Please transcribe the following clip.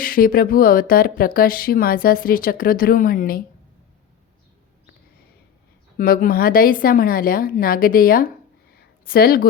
श्रीप्रभू अवतार प्रकाशी माझा श्री चक्रधरू म्हणणे. मग महादाईसा म्हणाल्या, नागदेया चल.